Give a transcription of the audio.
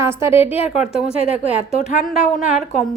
নাস্তা রেডি। আর কর্তামশাই দেখো এত ঠান্ডা ওনার কম্বল।